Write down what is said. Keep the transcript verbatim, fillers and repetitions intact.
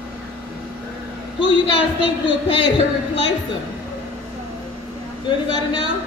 Who you guys think will pay to replace him? Do anybody know?